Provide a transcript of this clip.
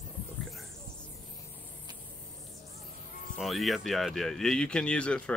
Okay. Well, you get the idea. You can use it for